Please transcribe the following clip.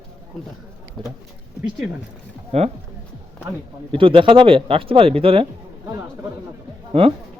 কোনটা? এটা। বৃষ্টির পানি। হ্যাঁ, একটু দেখা যাবে? আসতে পারে ভিতরে? না না, আসতে পারবেন না তো। হ্যাঁ।